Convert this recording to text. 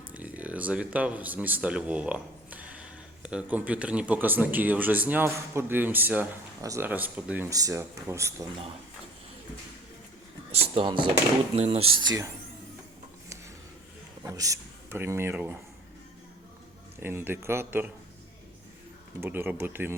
Завітав з міста Львова. Комп'ютерні показники я вже зняв, подивимося. А зараз подивимося просто на стан забрудненості. Ось, к примеру, індикатор. Буду робити йому.